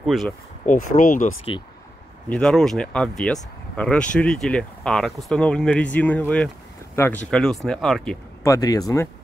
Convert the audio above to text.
Такой же оффроудовский внедорожный обвес, расширители арок установлены резиновые, также колесные арки подрезаны.